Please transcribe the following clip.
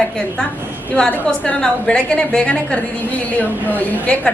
ಅಂತ. ಇವಾಗ ಅದಕ್ಕೋಸ್ಕರ ನಾವು ಬೆಳಗ್ಗೆನೆ ಬೇಗನೆ ಕರೆದಿದ್ದೀವಿ. ಇಲ್ಲಿ ಕೇಕ್.